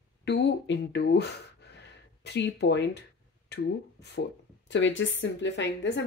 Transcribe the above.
2 into 3.24. So we're just simplifying this. I'm